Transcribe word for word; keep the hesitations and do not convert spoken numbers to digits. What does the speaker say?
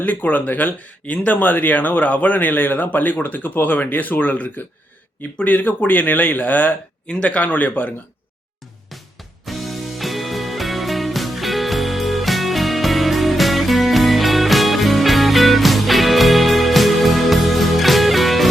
பள்ளி குழந்தைகள் இந்த மாதிரியான ஒரு அவல நிலையில தான் பள்ளிக்கூடத்துக்கு போக வேண்டிய சூழல் இருக்கு. இப்படி இருக்கக்கூடிய நிலையில இந்த காணொலியை பாருங்க.